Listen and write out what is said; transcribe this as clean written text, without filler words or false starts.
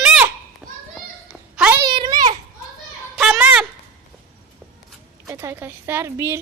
Hayır, 20. Tamam. Evet arkadaşlar, 1.